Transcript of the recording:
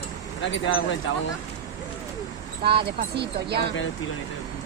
Pará que te da vuelta vos. Va, despacito, ya. Te voy a pegar el tirón.